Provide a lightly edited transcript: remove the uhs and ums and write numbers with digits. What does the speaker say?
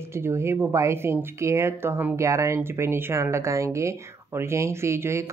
जो है वो 22 इंच की है, तो हम 11 इंच पे निशान लगाएंगे और यहीं से जो है।